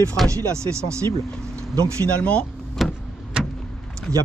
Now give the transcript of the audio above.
Fragile, assez sensible. Donc finalement, il n'y a